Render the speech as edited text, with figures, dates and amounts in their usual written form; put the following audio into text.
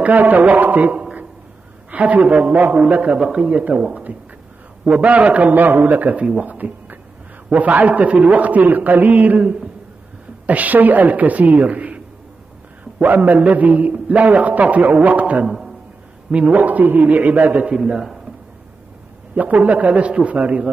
زكاة وقتك حفظ الله لك بقية وقتك، وبارك الله لك في وقتك، وفعلت في الوقت القليل الشيء الكثير. وأما الذي لا يقتطع وقتا من وقته لعبادة الله يقول لك لست فارغا.